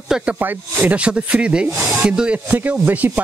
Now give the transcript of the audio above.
একটা পাইপ এটার সাথে ফ্রি দেই, কিন্তু এর থেকেও বেশি।